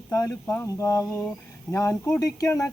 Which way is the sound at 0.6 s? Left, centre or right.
Left.